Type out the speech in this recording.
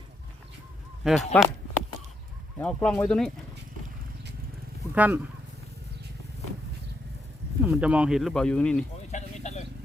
เออไป เดี๋ยวเอากล้องไว้ตรงนี้ ทุกท่าน มันจะมองเห็นหรือเปล่าอยู่ตรงนี้นี่ โอ้ยชัดตรงนี้ชัดเลย